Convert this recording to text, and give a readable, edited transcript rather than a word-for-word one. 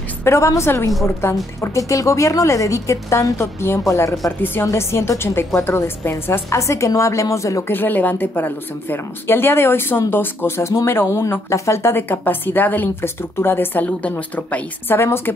Pero vamos a lo importante, porque que el gobierno le dedique tanto tiempo a la repartición de 184 despensas hace que no hablemos de lo que es relevante para los enfermos. Y al día de hoy son dos cosas. Número uno, la falta de capacidad de la infraestructura de salud de nuestro país. Sabemos que